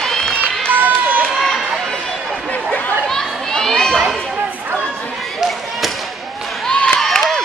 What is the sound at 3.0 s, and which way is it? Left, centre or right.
Children playing, centre.